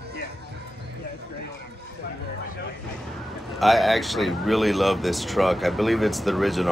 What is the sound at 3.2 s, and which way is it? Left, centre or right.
Speech, centre.